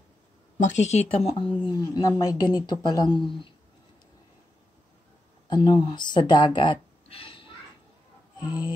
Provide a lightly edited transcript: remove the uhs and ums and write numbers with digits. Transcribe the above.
Makikita mo na may ganito palang ano sa dagat. Eh,